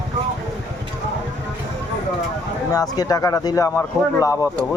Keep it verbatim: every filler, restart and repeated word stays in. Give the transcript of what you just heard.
তুমি আজকে টাকাটা দিলে আমার খুব লাভ হতো।